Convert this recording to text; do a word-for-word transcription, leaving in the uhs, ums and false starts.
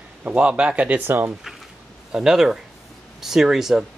A while back I did some another series of